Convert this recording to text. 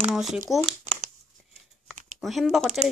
도넛이고 이건 햄버거 젤리.